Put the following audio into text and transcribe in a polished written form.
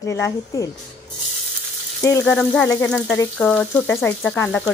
आहे तेल. तेल गरम झाल्याच्या नंतर एक छोट्या साईजचा कांदा कट.